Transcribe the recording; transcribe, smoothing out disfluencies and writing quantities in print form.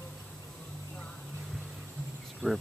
It's a rare.